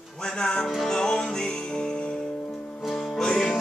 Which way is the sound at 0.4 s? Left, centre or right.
Centre.